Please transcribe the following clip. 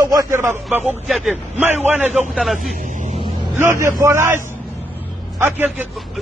Water bakokutia te mai wana ezokuta na Suisse. L'eau de forage à quelques.